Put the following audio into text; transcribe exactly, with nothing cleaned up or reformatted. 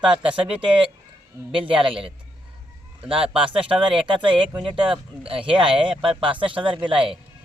आता कसं बी ते बिल द्यायला लागलेले आहेत ना. पासष्ट हजार एकाचं एक युनिट अ, हे आहे, पण पासष्ट हजार बिल आहे.